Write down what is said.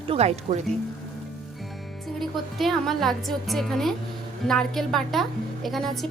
একটু গাইড করে দিই। চিংড়ি করতে আমার লাগছে হচ্ছে এখানে নারকেল বাটা, এখানে আছে।